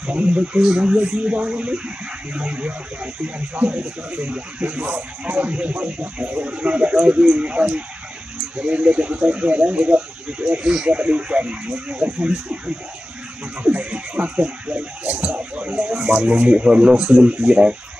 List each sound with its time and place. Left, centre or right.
0.0 s speech: right